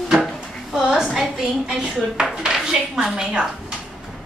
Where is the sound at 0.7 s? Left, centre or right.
Centre.